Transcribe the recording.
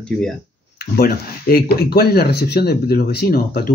Actividad. Bueno, ¿cuál es la recepción de los vecinos, Patú?